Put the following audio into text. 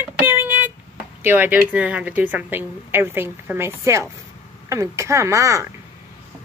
Doing it. Do I do have to do something, everything for myself? I mean, come on.